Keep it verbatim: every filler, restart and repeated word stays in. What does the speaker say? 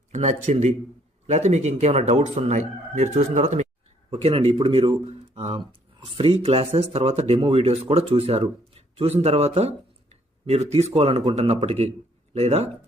నచ్చింది, లేకపోతే మీకు ఇంకేమైనా డౌట్స్ ఉన్నాయి మీరు చూసిన తర్వాత. ఓకేనండి, ఇప్పుడు మీరు ఫ్రీ క్లాసెస్ తర్వాత డెమో వీడియోస్ కూడా చూశారు. చూసిన తర్వాత మీరు తీసుకోవాలనుకుంటున్నప్పటికీ లేదా.